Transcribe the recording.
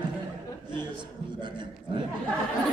He is the Beckham.